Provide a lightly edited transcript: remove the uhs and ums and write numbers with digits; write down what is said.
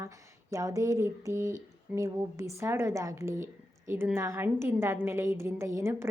ಯಾವುದೇ ರೀತಿ ನೀವು ಬಿಸಾಡೋದಾಗಲಿ, ಇದನ್ನು ಹಣ್ಣು ತಿಂದಾದಮೇಲೆ ಇದರಿಂದ ಏನೂ.